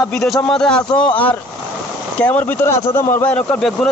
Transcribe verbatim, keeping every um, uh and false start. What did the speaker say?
বিদেশের মাঝে আছো আর ক্যামের ভিতরে আছো তো মরবা এনেকুৱা বেগুনে।